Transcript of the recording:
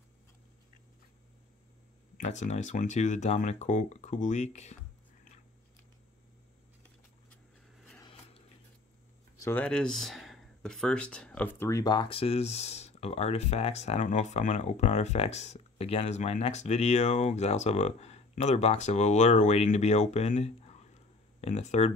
That's a nice one too, the Dominic Kubalik. So that is the first of three boxes of artifacts. I don't know if I'm going to open artifacts again as my next video, because I also have another box of Allure waiting to be opened in the third.